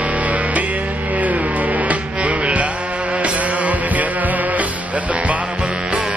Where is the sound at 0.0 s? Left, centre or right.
Right.